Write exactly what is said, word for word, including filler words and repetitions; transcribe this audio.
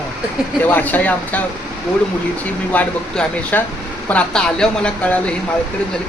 तेव्हा अशा या आमच्या गोड मुलीची मी वाट बघतोय हमेशा. पण आता आल्यावर मला कळालं ही माळकरी झाली.